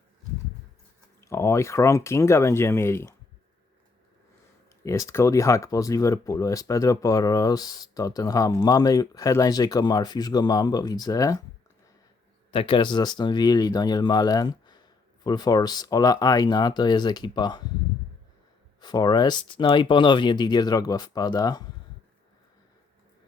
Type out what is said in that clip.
Oj, Chrome Kinga będziemy mieli. Jest Cody Gakpo z Liverpoolu, jest Pedro Porro z Tottenhamu. Mamy headline Jacob Murphy, już go mam, bo widzę. Tekers z Aston Villa, Daniel Malen. Full Force, Ola Aina, to jest ekipa Forest. No i ponownie Didier Drogba wpada.